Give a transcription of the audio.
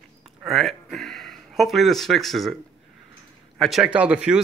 All right. Hopefully this fixes it. I checked all the fuses.